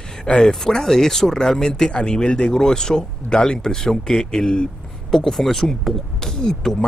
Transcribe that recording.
Fuera de eso, realmente a nivel de grueso da la impresión que el Pocophone es un poquito